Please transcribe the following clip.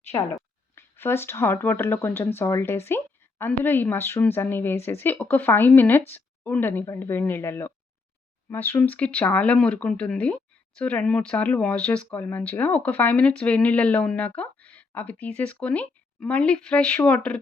చలో. First hot వాటర్లో కొంచెం సాల్ట్ వేసి అందులో ఈ మష్రూమ్స్ అన్నీ వేసేసి ఒక 5 మినిట్స్ ఉండనివ్వండి వేడి నీళ్ళల్లో. మష్రూమ్స్కి చాలా మురుకుంటుంది. సో 2-3 సార్లు వాష్ చేసుకోవాలి మంచిగా. ఒక 5 మినిట్స్ వేడి నీళ్ళల్లో ఉన్నాక అవి తీసేసుకొని మళ్ళీ ఫ్రెష్ వాటర్.